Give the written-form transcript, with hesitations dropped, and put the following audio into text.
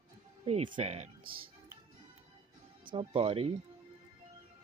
Hey, fans. What's up, buddy?